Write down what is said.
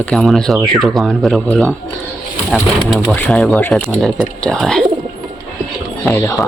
কেমন আছে অবশ্যই একটু কমেন্ট করে বলো। এখন এখানে বসায় বসায় তোমাদের করতে হয়। এই দেখো।